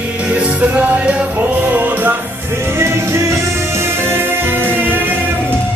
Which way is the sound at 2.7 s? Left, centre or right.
Right.